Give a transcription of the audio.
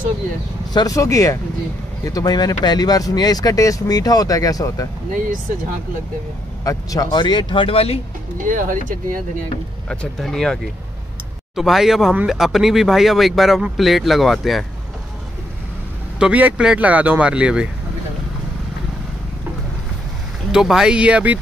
सरसों की है। सरसों की है जी। ये तो भाई मैंने पहली बार सुनी है। इसका टेस्ट मीठा होता है, कैसा होता है? नहीं, इससे झांक लगते हुए। अच्छा, और ये थर्ड वाली? ये हरी चटनी है धनिया की। अच्छा, धनिया की। तो भाई अब हम अपनी भी भाई अब एक बार हम प्लेट लगवाते हैं। तो भी एक प्लेट लगा दो हमारे लिए भी। तो भाई ये अभी